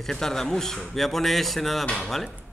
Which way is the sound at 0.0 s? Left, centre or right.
Centre.